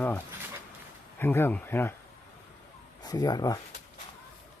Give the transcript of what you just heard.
เทิงๆ เห็นไหม สุดยอดบ่